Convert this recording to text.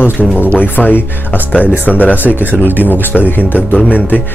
Slimot Wi-Fi, hasta el estándar AC, que es el último que está vigente actualmente.